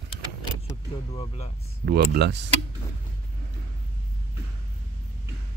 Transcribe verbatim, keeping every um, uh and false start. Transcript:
Shoot ke dua belas. dua belas.